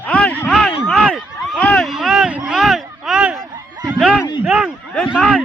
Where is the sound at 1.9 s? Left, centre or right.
Centre.